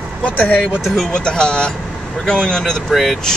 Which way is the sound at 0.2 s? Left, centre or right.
Left.